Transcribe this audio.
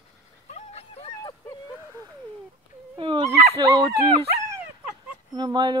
Ja, siehst du, Otis. Na, Milo.